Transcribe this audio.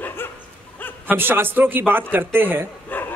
हम शास्त्रों की बात करते हैं।